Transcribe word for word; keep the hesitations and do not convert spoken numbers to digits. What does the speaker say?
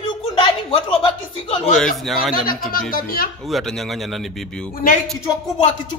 Huku ndani watu wabaki single. Huyu hawezi nyang'anya mtu bibi. Huyu atanyang'anya nani bibi huku? Na hii kichwa kubwa kichwa.